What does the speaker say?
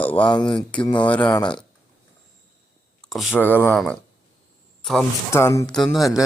വാങ്ങിക്കുന്നവരാണ് കർഷകരാണ്. സംസ്ഥാനത്ത് നല്ല.